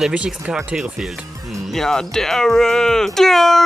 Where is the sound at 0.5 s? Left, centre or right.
Centre.